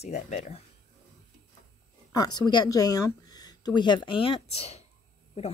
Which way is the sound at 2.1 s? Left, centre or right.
Centre.